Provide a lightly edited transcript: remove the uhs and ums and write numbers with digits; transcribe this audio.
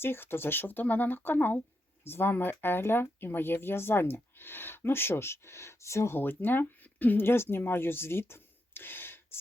Всіх, хто зайшов до мене на канал. З вами Еля і моє в'язання. Ну що ж, сьогодні я знімаю звіт.